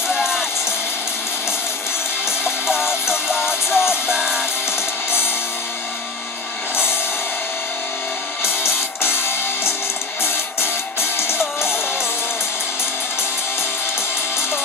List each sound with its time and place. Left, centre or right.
0.1 s music: centre
2.2 s music: centre
8.5 s music: left